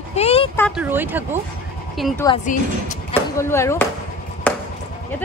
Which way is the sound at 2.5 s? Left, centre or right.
Left.